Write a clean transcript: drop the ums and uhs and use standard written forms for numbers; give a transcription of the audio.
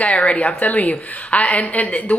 Guy already. I'm telling you. And the